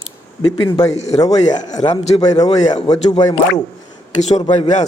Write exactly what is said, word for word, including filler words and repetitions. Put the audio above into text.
બિપિનભાઈ રવૈયા, રામજીભાઈ રવૈયા, વજુભાઈ મારુ, કિશોરભાઈ વ્યાસ.